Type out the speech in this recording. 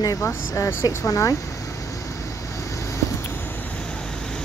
Bus 619.